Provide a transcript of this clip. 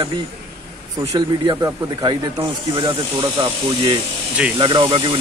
अभी social media पे आपको दिखाई देता हूँ, उसकी वजह से थोड़ा सा आपको ये लग रहा होगा कि वो।